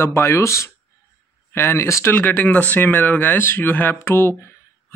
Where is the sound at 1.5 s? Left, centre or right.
Left.